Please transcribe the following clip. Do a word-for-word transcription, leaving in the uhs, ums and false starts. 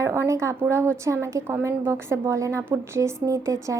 আর অনেক আপুরা হচ্ছে আমাকে কমেন্ট বক্সে বলেন, আপু ড্রেস নিতে চাই।